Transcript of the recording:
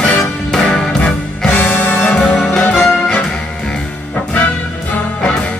(no speech)